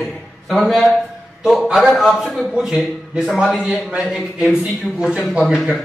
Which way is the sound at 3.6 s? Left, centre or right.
Centre.